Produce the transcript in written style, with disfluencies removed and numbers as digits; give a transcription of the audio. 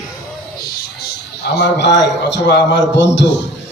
আমার ভাই অথবা আমার বন্ধু।